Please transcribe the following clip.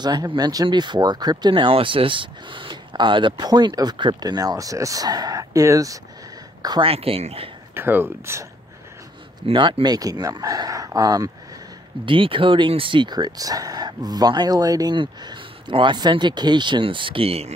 As I have mentioned before, cryptanalysis, the point of cryptanalysis is cracking codes, not making them. Decoding secrets, violating authentication schemes.